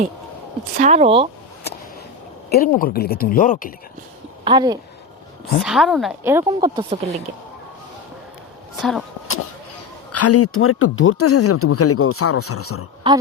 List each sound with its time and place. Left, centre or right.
0.8 s speech: centre
2.5 s speech: left
4.4 s speech: centre
5.5 s speech: centre
8.8 s speech: centre
10.1 s speech: left
13.0 s speech: centre